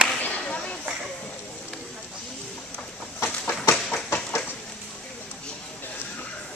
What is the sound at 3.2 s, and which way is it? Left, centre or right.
Chicken, left.